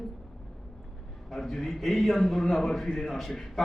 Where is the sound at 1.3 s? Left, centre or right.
Centre.